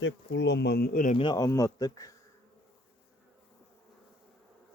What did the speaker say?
Kullanmanın önemini anlattık.